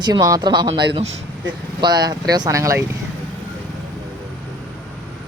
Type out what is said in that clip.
മാത്രം വന്നായിരുന്നു. അപ്പോൾ എത്രയോ സാധനങ്ങളായി.